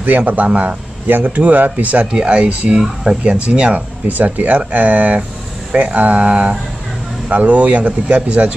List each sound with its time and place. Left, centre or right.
0.2 s speech: right
2.8 s speech: centre
4.1 s speech: right